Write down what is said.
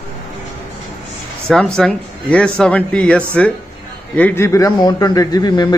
Samsung A70s, 8 GB RAM, 128 GB memory.